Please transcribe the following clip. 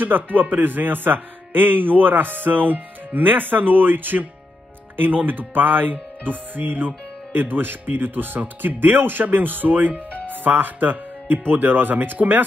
Da tua presença em oração nessa noite, em nome do Pai, do Filho e do Espírito Santo. Que Deus te abençoe farta e poderosamente. Começa.